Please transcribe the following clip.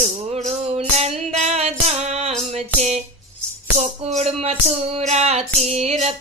રૂડું નંદધામ છે. ગોકુળ મથુરા તીર્થ.